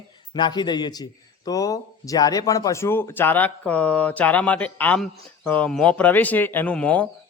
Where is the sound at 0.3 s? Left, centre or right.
Centre.